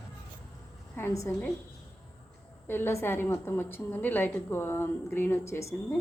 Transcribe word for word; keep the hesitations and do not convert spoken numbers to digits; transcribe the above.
Hands అండి. Yellow sari మొత్తం వచ్చిందండి. లైట్ గ్రీన్ వచ్చేసింది.